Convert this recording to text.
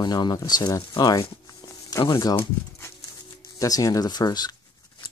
No, I'm not going to say that. Alright, I'm going to go. That's the end of the first.